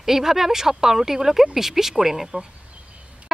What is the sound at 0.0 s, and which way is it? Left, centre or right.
Speech, centre.